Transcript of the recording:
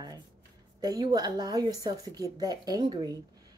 That you will allow yourself to get that angry.